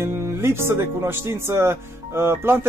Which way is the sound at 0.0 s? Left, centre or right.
Right.